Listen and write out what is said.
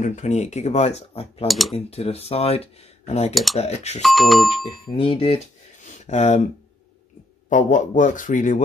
128 gigabytes. I plug it into the side and I get that extra storage if needed. But what works really